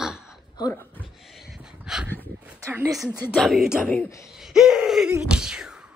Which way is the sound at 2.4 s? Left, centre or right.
Centre.